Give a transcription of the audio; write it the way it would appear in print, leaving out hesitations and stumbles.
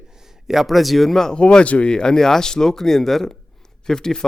એ આપણા જીવનમાં હોવા જોઈએ. અને આ શ્લોકની અંદર 55.